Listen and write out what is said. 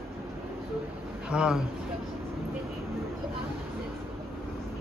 हाँ।